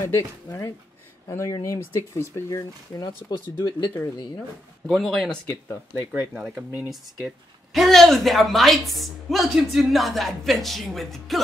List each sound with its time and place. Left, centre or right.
0.0 s speech: left
3.0 s speech: left
4.8 s a woman's voice: centre